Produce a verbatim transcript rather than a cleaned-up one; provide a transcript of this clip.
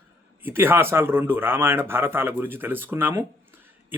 ఇతిహాసాలు రెండు, రామాయణ భారతాల గురించి తెలుసుకున్నాము.